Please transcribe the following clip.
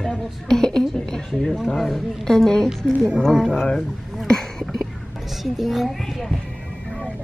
She is tired. I know, she's getting I'm tired. What's she doing?